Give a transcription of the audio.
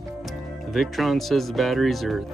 The Victron says the batteries are